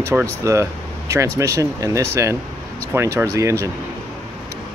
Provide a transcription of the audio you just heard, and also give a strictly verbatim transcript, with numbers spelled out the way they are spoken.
Towards the transmission, and this end is pointing towards the engine.